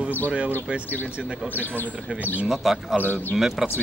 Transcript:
Wybory europejskie, więc jednak okręg mamy trochę większy. No tak, ale my pracujemy.